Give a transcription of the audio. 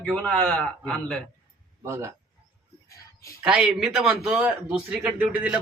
घेऊन आणलं. बघा काय, मी तर म्हणतो दुसरीकडे ड्युटी दिलं.